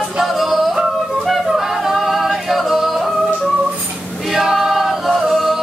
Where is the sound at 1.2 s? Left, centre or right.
Centre.